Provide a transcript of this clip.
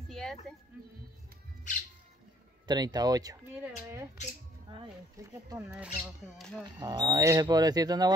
7. 38. Mire, este. Ay, este hay que ponerlo. Ah, ese pobrecito no.